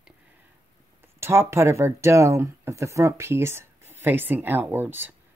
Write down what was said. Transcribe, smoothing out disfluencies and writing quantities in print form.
top part of our dome of the front piece facing outwards.